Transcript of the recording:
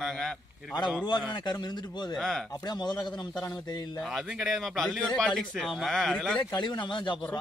ஆனா உருவாக்குன கரும்பு இருந்துட்டு போகுது. அப்படியே முதல் ரகத்தை நம்ம தரானுங்க தெரியல. அதுவும் கிடையாது மாப்ள, அதுலயும் ஒரு பாலிடிக்ஸ். ஆமா, கழிவு நம்ம தான் சாப்பிடுறோம்.